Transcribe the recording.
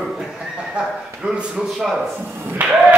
Lutz Schalz.